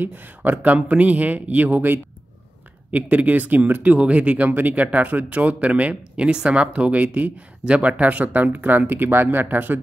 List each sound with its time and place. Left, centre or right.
0.0 s speech: right